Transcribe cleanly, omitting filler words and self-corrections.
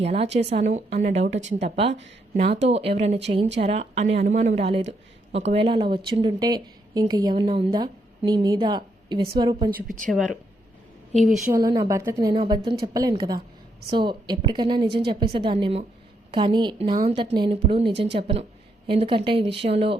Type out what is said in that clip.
ఎలా చేశాను అన్న డౌట్ వచ్చింది తప్ప నాతో ఎవరైనా చేయించారా అనే అనుమానం రాలేదు. ఒకవేళ అలా వచ్చిండుంటే ఇంక ఏమన్నా ఉందా, నీ మీద విశ్వరూపం చూపించేవారు. ఈ విషయంలో నా భర్తకు నేను అబద్ధం చెప్పలేను కదా. సో ఎప్పటికైనా నిజం చెప్పేసేదాన్నేమో. కానీ నా అంతటి నేను ఇప్పుడు నిజం చెప్పను. ఎందుకంటే ఈ విషయంలో.